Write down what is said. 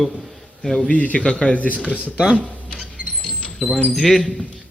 Увидите, какая здесь красота. Открываем дверь.